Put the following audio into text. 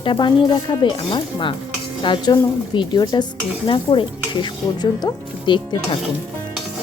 এটা বানিয়ে দেখাবে আমার মা। তার জন্য ভিডিওটা স্কিপ না করে শেষ পর্যন্ত দেখতে থাকুন।